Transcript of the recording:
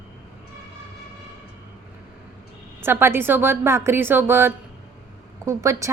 चपातीसोबत, भाकरीसोबत खूपच छान.